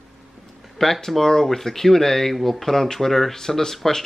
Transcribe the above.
Back tomorrow with the Q&A. We'll put on Twitter. Send us questions.